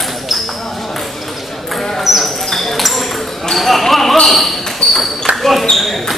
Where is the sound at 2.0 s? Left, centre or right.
Centre.